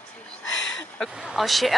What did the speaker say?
Als je